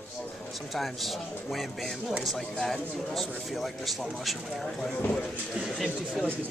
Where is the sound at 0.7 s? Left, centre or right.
Centre.